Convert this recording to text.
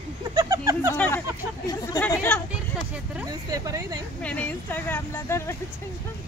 तीर्थक्षेत्र. न्यूजपेपरही नाही. मैंने इंस्टाग्रामला दरवेळेस.